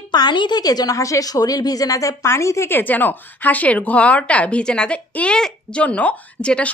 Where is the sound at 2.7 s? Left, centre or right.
Left.